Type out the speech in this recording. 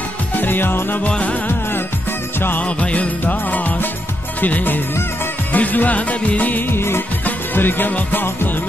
Bir yona borar chog'a yo'ldosh kerak. Yuz va'da berib birga vafo qilma.